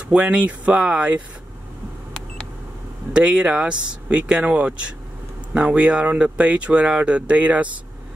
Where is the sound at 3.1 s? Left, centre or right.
Centre.